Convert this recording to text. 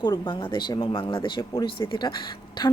করুক বাংলাদেশ এবং বাংলাদেশের পরিস্থিতিটা ঠান্ডা।